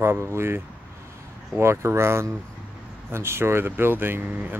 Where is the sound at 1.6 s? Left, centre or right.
Right.